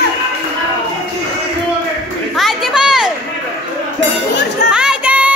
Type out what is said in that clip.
Haide, bă! Haide!